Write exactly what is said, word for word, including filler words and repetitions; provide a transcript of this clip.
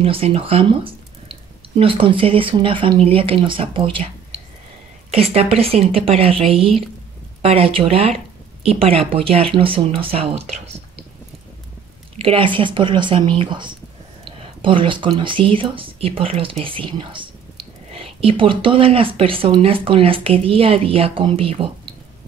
Nos enojamos, nos concedes una familia que nos apoya, que está presente para reír, para llorar y para apoyarnos unos a otros. Gracias por los amigos, por los conocidos y por los vecinos, y por todas las personas con las que día a día convivo.